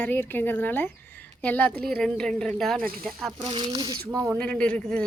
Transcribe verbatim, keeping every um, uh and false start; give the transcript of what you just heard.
நிறைய இருக்குங்கிறதுனால எல்லாத்துலேயும் ரெண்டு ரெண்டு ரெண்டாக நட்டுட்டேன். அப்புறம் மீதி சும்மா ஒன்று ரெண்டு இருக்குது.